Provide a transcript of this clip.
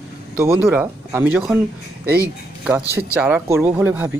তো বন্ধুরা, আমি যখন এই গাছের চারা করব বলে ভাবি,